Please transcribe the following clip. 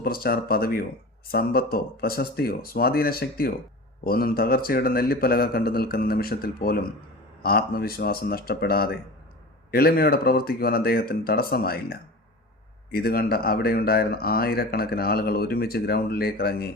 Super star പദവിയോ സമ്പത്തോ പ്രശസ്തിയോ സ്വാധീനശക്തിയോ ഒന്നും തകർച്ചയുടെ നെല്ലിപ്പലക കണ്ടു നിൽക്കുന്ന നിമിഷത്തിൽ പോലും ആത്മവിശ്വാസം നഷ്ടപ്പെടാതെ എളിമയോടെ പ്രവർത്തിക്കുവാൻ അദ്ദേഹത്തിന് തടസ്സമായില്ല. ഇത് കണ്ട അവിടെയുണ്ടായിരുന്ന ആയിരക്കണക്കിന് ആളുകൾ ഒരുമിച്ച് ഗ്രൗണ്ടിലേക്ക് ഇറങ്ങി.